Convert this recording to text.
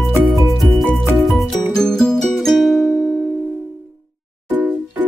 (no speech)